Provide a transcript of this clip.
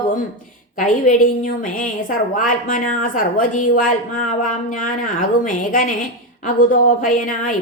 കൈവെടിഞ്ഞുമേ സർവാത്മനാ സർവജീവാത്മാവാം ഞാനാകുമേകനെ അകുതോഭയനായി.